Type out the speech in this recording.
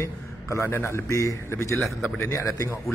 Kalau anda nak lebih lebih jelas tentang benda ni, anda tengok.